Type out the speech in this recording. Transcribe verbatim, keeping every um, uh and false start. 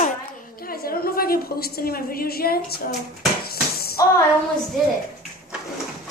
Guys, I don't know if I can post any of my videos yet, so. Oh, I almost did it.